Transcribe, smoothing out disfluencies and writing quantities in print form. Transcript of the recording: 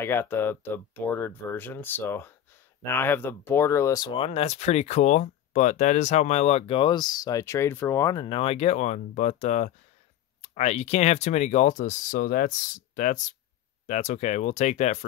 I got the bordered version, so now I have the borderless one. That's pretty cool. But that is how my luck goes. I trade for one, and now I get one. But you can't have too many Ghaltas, so that's okay. We'll take that for